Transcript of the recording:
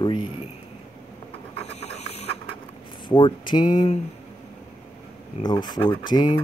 3. 14. No 14.